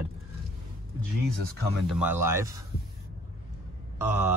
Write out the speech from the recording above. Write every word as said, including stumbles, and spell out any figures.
Jesus come into my life. Uh,